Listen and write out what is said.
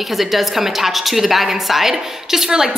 Because it does come attached to the bag inside, just for like